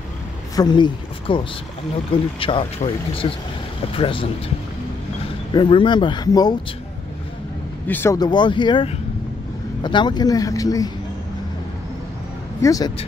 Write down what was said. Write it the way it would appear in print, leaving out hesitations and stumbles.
From me, of course. I'm not going to charge for it. This is a present. And remember, moat. You saw the wall here, but now we can actually use it.